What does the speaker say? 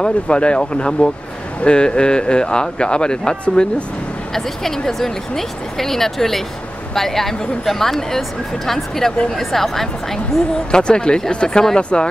Weil der ja auch in Hamburg gearbeitet hat zumindest. Also ich kenne ihn persönlich nicht. Ich kenne ihn natürlich, weil er ein berühmter Mann ist und für Tanzpädagogen ist er auch einfach ein Guru. Tatsächlich? Kann man das sagen?